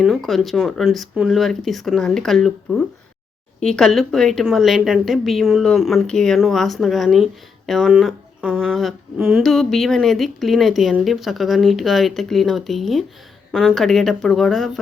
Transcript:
నేను కొంచెం 2 స్పూన్ల వరకు తీసుకున్నాను అండి కల్లుప్పు. ఈ కల్లుప్పు వేయటం వల్ల ఏంటంటే బియ్యంలో మనకి ఏమైనా వాసన కానీ ఏమన్నా ముందు బియ్యం అనేది క్లీన్ అవుతాయండి, చక్కగా నీట్గా అయితే క్లీన్ అవుతాయి. మనం కడిగేటప్పుడు కూడా.